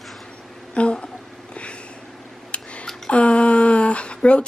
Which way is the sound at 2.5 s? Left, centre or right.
Left.